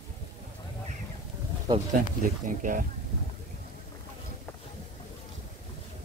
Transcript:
चलते हैं, देखते हैं क्या है।